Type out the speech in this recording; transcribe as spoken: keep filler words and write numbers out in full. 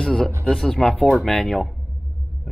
This is, this is my Ford manual.